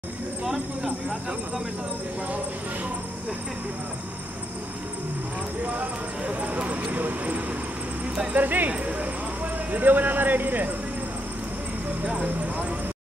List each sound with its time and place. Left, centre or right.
6.2 s speech: right
9.7 s speech: right
12.0 s speech: right